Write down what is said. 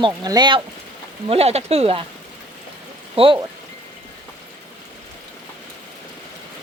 หม่องกันแล้ว บ่แล้วจักเทื่อ โพด